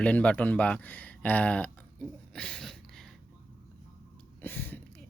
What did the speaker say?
Golden button বা।